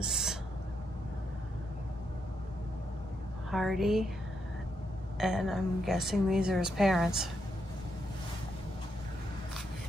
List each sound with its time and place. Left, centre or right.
0.0 s owl: centre
3.4 s a woman's voice: centre
5.1 s a woman's voice: centre